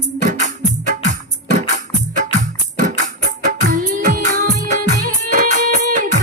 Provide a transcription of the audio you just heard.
తల్లి ఆయనే.